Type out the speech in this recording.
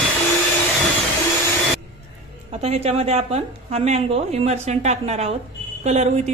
आता ह्याच्यामध्ये आपण हा मँगो इमर्शन टाकणार आहोत. Colour with.